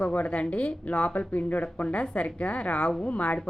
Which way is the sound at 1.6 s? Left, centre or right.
Left.